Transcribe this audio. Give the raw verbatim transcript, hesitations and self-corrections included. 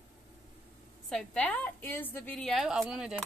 So that is the video. I wanted to